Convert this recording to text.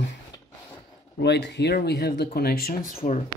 Right here we have the connections for